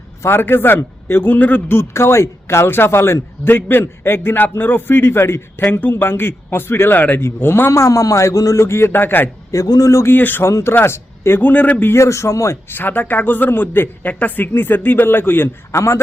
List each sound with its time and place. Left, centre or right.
0.2 s a man's voice: left
1.7 s a man's voice: left
7.7 s a man's voice: left
9.5 s speech: left
10.2 s a man's voice: left
10.4 s a man's voice: left
11.9 s a man's voice: left
12.6 s a man's voice: left
15.7 s a man's voice: left